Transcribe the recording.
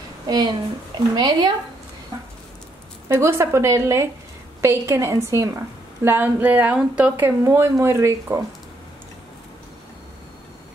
En medio. Me gusta ponerle bacon encima. Le da un toque muy muy rico.